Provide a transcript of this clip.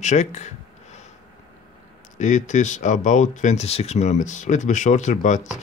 Check. It is about 26 millimeters, a little bit shorter, but